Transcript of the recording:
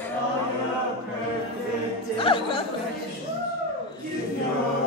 All your perfect imperfections. Give your